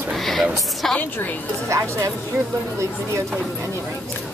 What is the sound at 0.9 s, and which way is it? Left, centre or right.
Speech, left.